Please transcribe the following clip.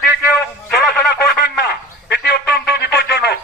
দিয়ে কেউ চলাফেরা করবেন না, এটি অত্যন্ত বিপজ্জনক।